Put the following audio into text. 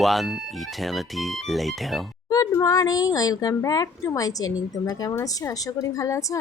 One eternity later. Good morning, welcome back to my channel. তোমরা কেমন আছো? আশা করি ভালো আছো।